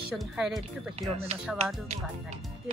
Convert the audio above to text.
緒に入れるちょっと広めのシャワールームがあったりっていう。